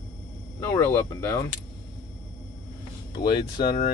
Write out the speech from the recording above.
No real up and down. Blade centering.